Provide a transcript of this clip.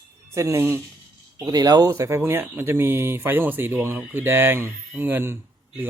เส้นหนึ่ง ปกติแล้วสายไฟพวกนี้มันจะมีไฟทั้งหมด4ดวงครับคือแดงน้ำเงินเหลือง